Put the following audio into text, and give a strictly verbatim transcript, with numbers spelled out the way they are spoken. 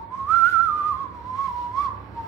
(no speech)